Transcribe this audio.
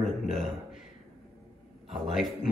And I like